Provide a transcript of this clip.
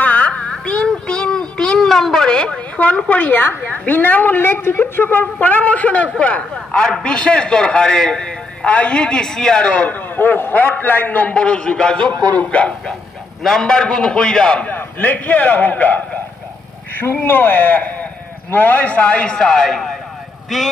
বা 333 নম্বরে ফোন করিয়া বিনামূল্যে চিকিৎসকর পরামর্শ নেউক্কা। আর বিশেষ দরকারে আইইডিসিআরর অউ হটলাইন নম্বরো যোগাযোগ করউক্কা। নাম্বারগুন কইরাম, লেখিয়া রাখউক্কা। 01944।